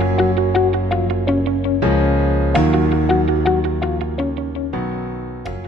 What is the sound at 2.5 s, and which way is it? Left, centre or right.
Music, centre.